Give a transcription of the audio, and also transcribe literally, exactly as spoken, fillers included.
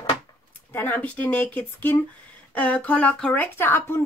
Dann habe ich den Naked Skin äh, Color Corrector ab und